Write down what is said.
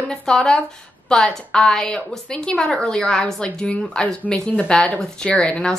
Wouldn't have thought of, but I was thinking about it earlier. I was making the bed with Jared, and I was